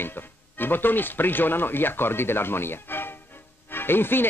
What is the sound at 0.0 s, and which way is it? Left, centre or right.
Speech, left.